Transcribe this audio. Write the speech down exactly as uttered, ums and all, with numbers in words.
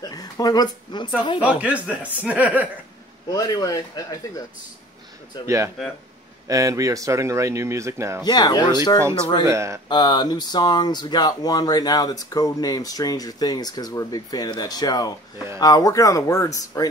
I'm like, what's, what's What the fuck is this? Well, anyway, I, I think that's that's everything. Yeah. Yeah. And we are starting to write new music now. So Yeah, we're starting really pumped for to write that. Uh, new songs. We got one right now that's codenamed Stranger Things because we're a big fan of that show. Yeah. Uh, working on the words right